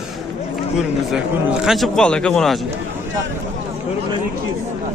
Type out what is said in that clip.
Ko'ringizlar, ko'ringizlar. Qancha bo'lib qoldi, aka, g'unajin? 4 200.